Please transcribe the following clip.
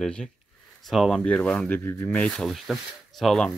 Gelecek. Sağlam bir yer var mı diye bir binmeye çalıştım. Sağlam.